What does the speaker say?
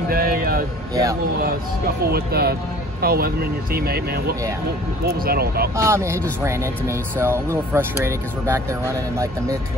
Day, a little scuffle with Kyle Weatherman, your teammate, man. What was that all about? I mean, he just ran into me, so a little frustrated because we're back there running in like the mid